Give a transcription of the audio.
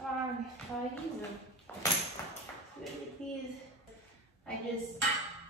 How I use them. So I get these, I just